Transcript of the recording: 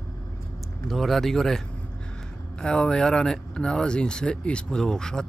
Dobar dan, Igore. Evo me Jarane, nalazim se ispod ovog šatora.